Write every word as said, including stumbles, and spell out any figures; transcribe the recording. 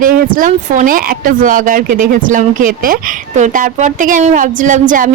দেখেছিলাম ফোনে একটা ভ্লগারকে দেখেছিলাম খেতে। তো তারপর থেকে আমি ভাবছিলাম যে আমি।